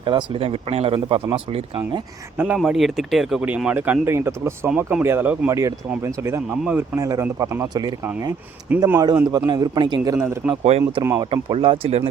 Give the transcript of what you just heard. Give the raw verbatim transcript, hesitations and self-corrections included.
இருக்கதா சொல்லி தான் விற்பனையாளர் வந்து பார்த்தோம்னா சொல்லியிருக்காங்க. நல்லா மடி எடுத்துக்கிட்டே இருக்கக்கூடிய மாடு. கன்றுன்றதுக்குள்ளே சுமக்க முடியாத அளவுக்கு மடி எடுத்துரும் அப்படின்னு சொல்லி தான் நம்ம விற்பனையாளர் வந்து பார்த்தோம்னா சொல்லியிருக்காங்க. இந்த மாடு வந்து பார்த்தோம்னா விற்பனைக்கு எங்கேருந்து வந்திருக்குன்னா, கோயம்புத்தூர் மாவட்டம் பொள்ளாச்சியிலிருந்து.